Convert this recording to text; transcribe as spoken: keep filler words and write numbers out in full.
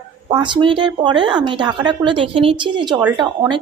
পাঁচ মিনিটের পরে আমি ঢাকাটা খুলে দেখে নিচ্ছি যে জলটা অনেক।